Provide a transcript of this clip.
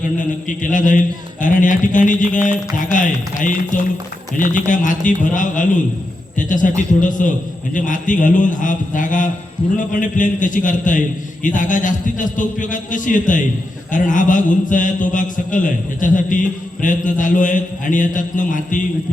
नक्की केला जाईल. कारण या ठिकाणी जी काय जागा आहे, काहींचं म्हणजे जी काय माती भराव घालून त्याच्यासाठी थोडंसं म्हणजे माती घालून हा जागा पूर्णपणे प्लेन कशी करता येईल, ही जागा जास्तीत जास्त उपयोगात कशी येता येईल, कारण हा भाग उंच आहे, तो भाग सकल आहे, याच्यासाठी प्रयत्न चालू आहेत आणि याच्यातनं माती.